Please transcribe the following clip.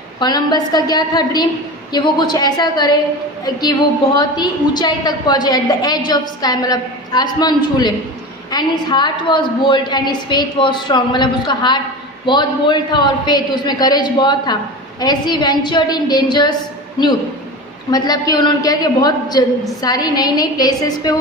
Columbus का क्या था ड्रीम? कि वो कुछ ऐसा करे कि वो बहुत ही ऊंचाई तक पहुंचे, at the edge of sky, मतलब आसमान छू ले। And his heart was bold and his faith was strong, मतलब उसका हार्ट बहुत बोल्ड था और फेथ, उसमें करेज बहुत था। As he ventured in dangerous new, मतलब कि उन्होंने क्या कि बहुत सारी नई नई प्लेसेस पे वो।